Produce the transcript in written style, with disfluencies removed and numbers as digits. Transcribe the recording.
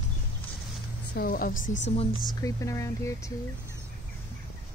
So obviously someone's creeping around here too.